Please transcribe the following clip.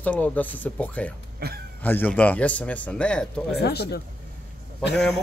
Ostalo da sam se pokajao. A jel da? Jesam, ne, to je... Zašto? Pa ne mogu.